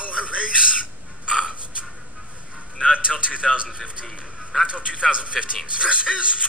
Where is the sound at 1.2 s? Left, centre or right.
Centre.